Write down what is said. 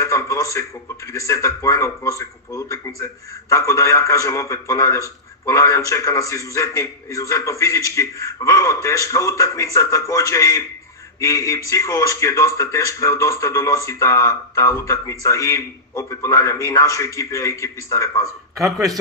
Prosek, oko 30 poena u proseku po utakmice, tako da ja kažem, opet ponavljam, čeka nas izuzetno fizički vrlo teška utakmica, takođe i psihološki je dosta teška, dosta donosi ta utakmica i opet ponavljam i našoj ekipi, a i ekipi Stare Pazove. Kako je